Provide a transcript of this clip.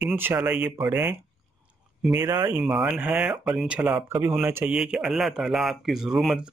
इंशाअल्लाह ये पढ़ें। मेरा ईमान है और इंशाअल्लाह आपका भी होना चाहिए कि अल्लाह ताला आपकी ज़रूर मदद।